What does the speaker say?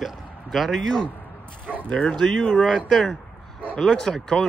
Got a U. There's the U right there. It looks like